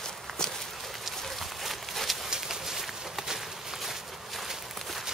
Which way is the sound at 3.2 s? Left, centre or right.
Centre.